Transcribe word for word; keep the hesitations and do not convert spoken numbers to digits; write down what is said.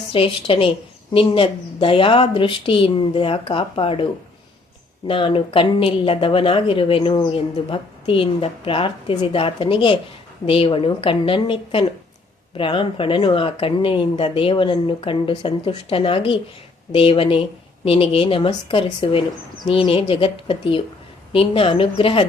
ಶ್ರೇಷ್ಠನೇ, ನಿನ್ನ ದಯಾದೃಷ್ಟಿಯಿಂದ ಕಾಪಾಡು. ನಾನು ಕಣ್ಣಿಲ್ಲದವನಾಗಿರುವೆನು ಎಂದು ಭಕ್ತಿಯಿಂದ ಪ್ರಾರ್ಥಿಸಿದಾತನಿಗೆ ದೇವನು ಕಣ್ಣನ್ನಿತ್ತನು. ಬ್ರಾಹ್ಮಣನು ಆ ಕಣ್ಣಿನಿಂದ ದೇವನನ್ನು ಕಂಡು ಸಂತುಷ್ಟನಾಗಿ, ದೇವನೇ, ನಿನಗೆ ನಮಸ್ಕರಿಸುವೆನು. ನೀನೇ ಜಗತ್ಪತಿಯು. ನಿನ್ನ ಅನುಗ್ರಹ.